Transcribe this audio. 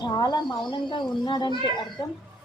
చాలా మౌనంగా ఉన్నాడంటే అర్థం.